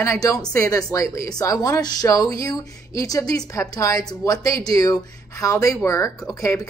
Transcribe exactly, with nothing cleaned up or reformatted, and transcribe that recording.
And I don't say this lightly. So I wanna show you each of these peptides, what they do, how they work, okay?